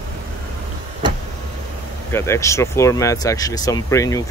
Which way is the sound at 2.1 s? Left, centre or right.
Centre.